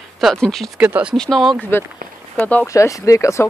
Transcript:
Tāds viņš izskatās, viņš nav augsts, bet kad augšā esi, liekas.